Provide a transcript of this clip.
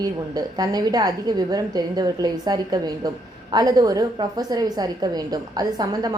தீர்வுண்டு. தன்னைவிட அதிக விபரம் தெரிந்தவர்களை விசாரிக்க வேண்டும். அல்லது ஒரு புரொபஸரை விசாரிக்க வேண்டும். அது சம்பந்தமாக.